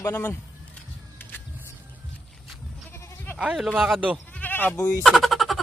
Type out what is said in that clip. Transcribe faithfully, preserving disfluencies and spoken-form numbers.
Ba naman? Ay, lumakad oh. Abuisit.